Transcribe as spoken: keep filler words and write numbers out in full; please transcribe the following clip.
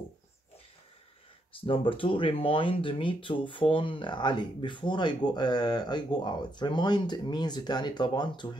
Number two, remind me to phone Ali before I go uh, I go out. Remind means تعني طبعا to.